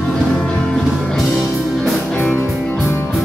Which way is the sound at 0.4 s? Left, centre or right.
Centre.